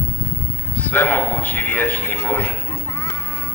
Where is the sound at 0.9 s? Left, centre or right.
Left.